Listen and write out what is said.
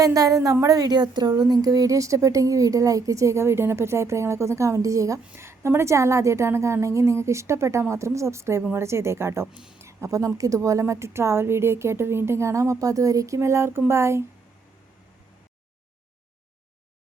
എന്തായാലും നമ്മുടെ വീഡിയോ അത്രേ ഉള്ളൂ. നിങ്ങൾക്ക് വീഡിയോ ഇഷ്ടപ്പെട്ടെങ്കിൽ വീഡിയോ ലൈക്ക് ചെയ്യുക, വീഡിയോനെ പറ്റി അഭിപ്രായങ്ങളൊക്കെ ഒന്ന് കമൻറ്റ് ചെയ്യുക. നമ്മുടെ ചാനൽ ആദ്യമായിട്ടാണ് കാണണമെങ്കിൽ നിങ്ങൾക്ക് ഇഷ്ടപ്പെട്ടാൽ മാത്രം സബ്സ്ക്രൈബും കൂടെ ചെയ്തേക്കാം കേട്ടോ. അപ്പോൾ നമുക്കിതുപോലെ മറ്റു ട്രാവൽ വീഡിയോ ഒക്കെ ആയിട്ട് വീണ്ടും കാണാം. അപ്പോൾ അതുവരേക്കും എല്ലാവർക്കും ബൈ.